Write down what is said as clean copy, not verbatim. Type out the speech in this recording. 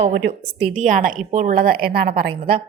ഒരു സ്ഥിതിയാണ് ഇപ്പോഴുള്ളത് എന്നാണ് പറയുന്നത്.